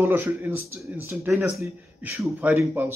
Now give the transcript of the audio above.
Should instantaneously issue firing pulse.